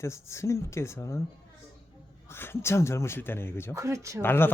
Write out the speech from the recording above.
스님께서는 한창 젊으실 때네요, 그죠? 그렇죠.